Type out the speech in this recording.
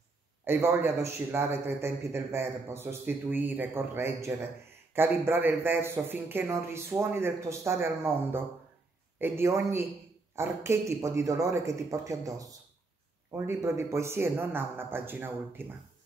Hai voglia d'oscillare tra i tempi del verbo, sostituire, correggere, calibrare il verso finché non risuoni del tuo stare al mondo e di ogni archetipo di dolore che ti porti addosso. Un libro di poesie non ha una pagina ultima.